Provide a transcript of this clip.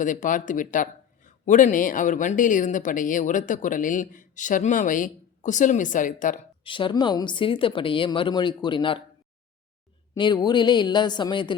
பார்த்து விட்டார். உடனே அவர் வண்டியில் இருந்தபடியே உரத்த குரலில் ஷர்மாவை குசலம் விசாரித்தார். ஷர்மாவும் சிரித்தபடியே மறுமொழி கூறினார். நீர் ஊரிலே இல்லாத சமயத்தில்.